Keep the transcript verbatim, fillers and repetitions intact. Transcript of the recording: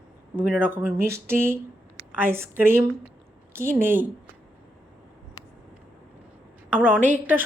বিভিন্ন রকমের মিষ্টি, আইসক্রিম, কি নেই। আমরা অনেকটা।